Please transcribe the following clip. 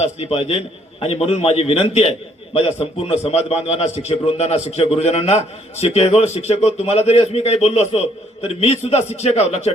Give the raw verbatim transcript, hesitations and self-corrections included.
असली पाहिजे. आणि म्हणून माझी विनंती आहे माझ्या संपूर्ण समाज बांधवांना, शिक्षक वृंदांना, शिक्षक गुरुजनांना, शिक्षक शिक्षक तुम्हाला जरी मी काही बोललो असतो तर मी सुद्धा शिक्षक आहो, लक्षात.